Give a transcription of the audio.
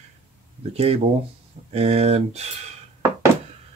The cable, and